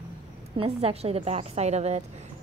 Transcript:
And this is actually the back side of it.